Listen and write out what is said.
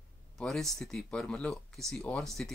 परिस्थिति पर मतलब किसी और स्थिति।